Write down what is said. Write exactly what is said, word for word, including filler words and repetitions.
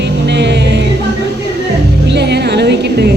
പിന്നെ ഇല്ല, ഞാൻ ആലോചിക്കട്ടെ.